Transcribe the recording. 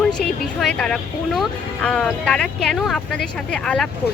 সেই বিষয়ে তারা কেন আপনাদের সাথে আলাপ করছে?